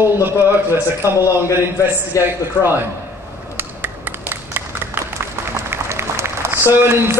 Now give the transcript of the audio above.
The burglar to come along and investigate the crime. So an